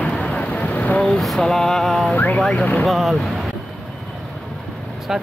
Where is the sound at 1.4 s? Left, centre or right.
Centre.